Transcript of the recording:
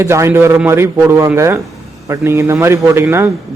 Joint வர்ற மாதிரி போடுவாங்க. பட் நீங்கள் இந்த மாதிரி போட்டிங்கன்னா